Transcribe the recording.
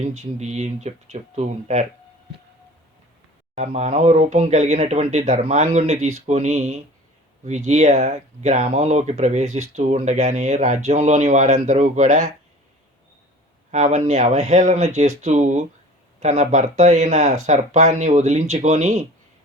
అని చెప్తూ ఉంటారు. ఆ మానవ రూపం కలిగినటువంటి ధర్మాంగుణ్ణి తీసుకొని విజయ గ్రామంలోకి ప్రవేశిస్తూ ఉండగానే రాజ్యంలోని వారందరూ కూడా అవన్నీ అవహేళన చేస్తూ తన భర్త అయిన సర్పాన్ని వదిలించుకొని.